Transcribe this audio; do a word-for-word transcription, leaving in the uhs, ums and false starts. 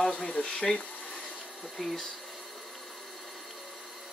Allows me to shape the piece.